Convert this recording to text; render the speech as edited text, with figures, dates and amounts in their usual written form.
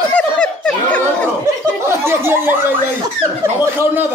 Ay, ay, ay, ay, ay, ay. No ha bajado nada.